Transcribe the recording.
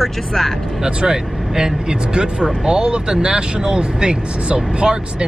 Purchase that. That's right. And it's good for all of the national things. So parks and